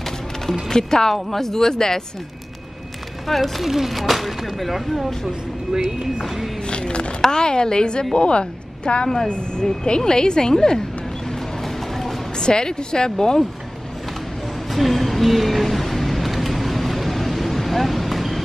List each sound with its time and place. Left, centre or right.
0.7 s a woman's voice: left
1.1 s speech: centre
3.3 s speech: centre
3.6 s speech: centre
5.7 s speech: centre
6.7 s a sound: left
7.2 s a woman's voice: left
9.0 s a woman's voice: left
11.2 s a sound: centre
12.4 s a woman's voice: left
14.7 s a sound: centre